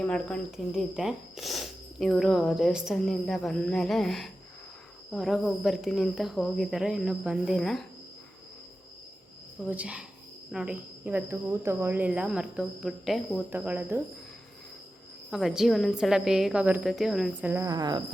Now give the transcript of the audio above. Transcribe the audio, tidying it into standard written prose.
ಮಾಡ್ಕೊಂಡು ತಿಂದಿದ್ದೆ. ಇವರು ದೇವಸ್ಥಾನದಿಂದ ಬಂದಮೇಲೆ ಹೊರಗೆ ಹೋಗಿ ಬರ್ತೀನಿ ಅಂತ ಹೋಗಿದ್ದಾರೆ, ಇನ್ನೂ ಬಂದಿಲ್ಲ. ಪೂಜೆ ನೋಡಿ, ಇವತ್ತು ಹೂ ತೊಗೊಳ್ಳಿಲ್ಲ, ಮರ್ತೋಗ್ಬಿಟ್ಟೆ ಹೂ ತಗೊಳ್ಳೋದು. ಅಜ್ಜಿ ಒಂದೊಂದು ಸಲ ಬೇಗ ಬರ್ತೈತಿ, ಒಂದೊಂದು ಸಲ.